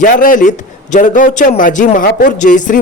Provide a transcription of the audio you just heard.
या रॅलीत जळगावच्या माजी महापौर जयश्री.